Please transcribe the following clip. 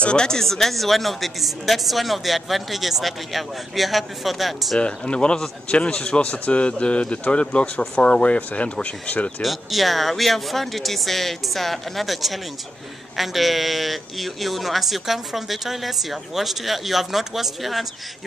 So that's one of the advantages that we have. We are happy for that. Yeah, and one of the challenges was that the toilet blocks were far away of the hand washing facility. Yeah? Yeah, we have found it's another challenge. And you know, as you come from the toilets, you have not washed your hands. You